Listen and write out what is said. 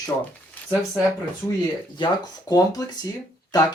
Що це все працює як в комплексі, так.